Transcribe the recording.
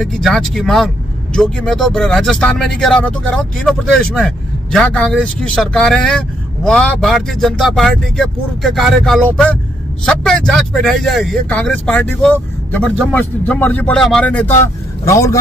की जांच की मांग, जो कि मैं तो राजस्थान में नहीं कह रहा, मैं तो कह रहा हूं तीनों प्रदेश में जहां कांग्रेस की सरकारें हैं वहां भारतीय जनता पार्टी के पूर्व के कार्यकालों पे सब पे जांच बैठाई जाए। ये कांग्रेस पार्टी को जब मर्जी पड़े हमारे नेता राहुल।